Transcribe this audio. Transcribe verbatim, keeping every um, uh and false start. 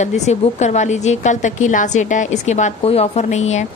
जल्दी से बुक करवा लीजिए, कल तक की लास्ट डेट है, इसके बाद कोई ऑफर नहीं है।